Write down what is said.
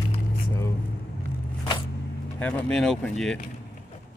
So haven't been opened yet.